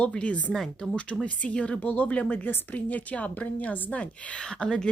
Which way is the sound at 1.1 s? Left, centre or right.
Centre.